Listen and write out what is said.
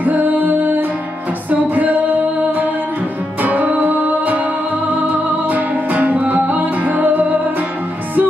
Good, so good. Oh, you are good, so.